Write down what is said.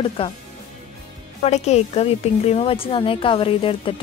കൊടുക്കാം. നമ്മുടെ cake whipping cream വെച്ച് നന്നായി കവർ ചെയ്തെടുത്തിട്ട്.